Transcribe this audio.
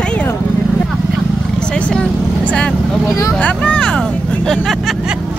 Sa'yo. Isa-isa. Saan? Aba!